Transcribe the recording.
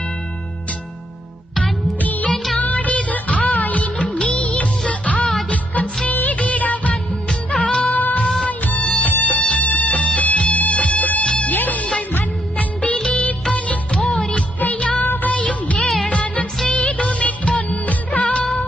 அந்நிய நாடிது ஆயினும் நீ இங்கு ஆதிக்கம் செய்திட வந்தாய். எங்கள் மன்னன் திலீபனின் கோரிக்கை யாவையும் ஏளனம் செய்துமே கொன்றாய்.